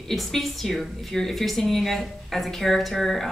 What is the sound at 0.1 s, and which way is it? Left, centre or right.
A woman's voice, centre.